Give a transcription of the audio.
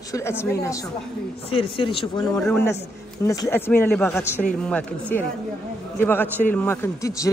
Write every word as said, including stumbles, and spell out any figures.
شو الاثمنه؟ شوف، سيري سيري نشوفوا نوريو الناس الناس الاثمنه اللي باغا تشري الماكن. سيري اللي باغا تشري الماكن دي تجري.